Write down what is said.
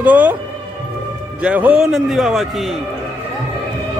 दो। जय हो नंदी बाबा की।